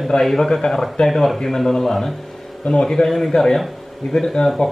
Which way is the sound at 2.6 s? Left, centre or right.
Centre.